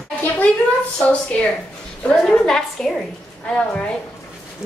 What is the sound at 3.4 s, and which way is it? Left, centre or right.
Speech, centre.